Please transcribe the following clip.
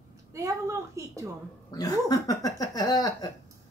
They have a little heat to them.